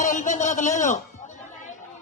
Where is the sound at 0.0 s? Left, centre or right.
Left.